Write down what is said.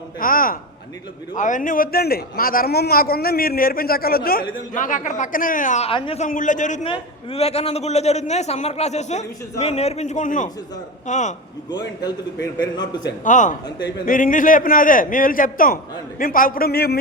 అన్నిట్లో మీరు అవన్నీ వద్దండి, మా ధర్మం మాకుంది, మీరు నేర్పించక్కర్లొద్దు. మాకు అక్కడ పక్కనే ఆంజనేయ స్వామి గుళ్ళో జరుగుతున్నాయి, వివేకానంద గుళ్ళో జరుగుతున్నాయి సమ్మర్ క్లాసెస్, మేము నేర్పించుకుంటున్నాం. You go and tell to the parent not to send. అంతే, అయిపోయింది. మీరు ఇంగ్లీష్లో చెప్పినా అదే మేము వెళ్ళి చెప్తాం. మేము ఇప్పుడు మీ.